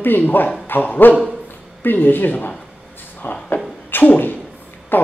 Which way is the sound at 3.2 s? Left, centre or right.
Left.